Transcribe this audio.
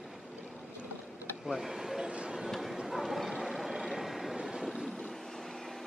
What?